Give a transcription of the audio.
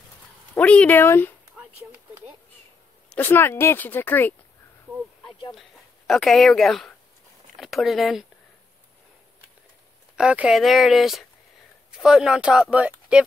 What are you doing? I jumped the ditch. It's not a ditch, it's a creek. Well, I jumped. Okay, here we go. I put it in. Okay, there it is. It's floating on top, but if